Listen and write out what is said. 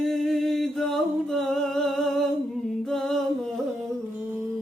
Daldan dala.